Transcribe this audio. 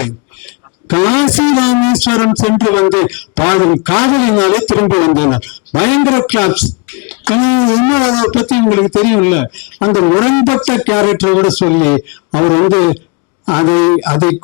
காசி ராமேஸ்வரம் சென்று வந்து பாடும் காதலினாலே திரும்பி வந்தேன். பயங்கர கிளாப்ஸ். என்ன அதை பத்தி உங்களுக்கு தெரியும்ல, அந்த முரண்பட்ட கேரக்டரோட சொல்லி அவர் வந்து அதை.